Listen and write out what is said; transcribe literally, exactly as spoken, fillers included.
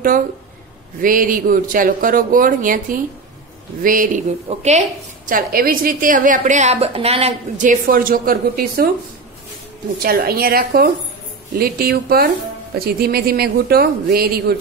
Very good. ચાલો, કરો ગોળ ત્યાંથી. Very good. Okay, ચાલો, એવી જ રીતે હવે આપણે આ નાના જે ફોર જોકર ઘૂંટીશું. ચાલો, અહીંયા રાખો લીટી ઉપર, પછી ધીમે ધીમે ઘૂંટો. Very good.